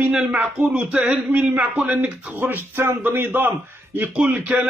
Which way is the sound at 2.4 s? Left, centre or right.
Right.